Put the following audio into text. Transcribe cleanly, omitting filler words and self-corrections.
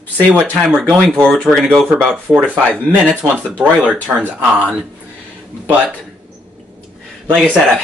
Say what time we're going for, which we're going to go for about 4 to 5 minutes once the broiler turns on. But like I said, I've